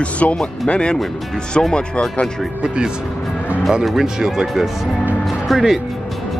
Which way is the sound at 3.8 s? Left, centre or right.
Centre.